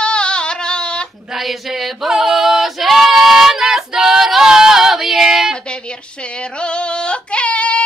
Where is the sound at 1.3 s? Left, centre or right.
Centre.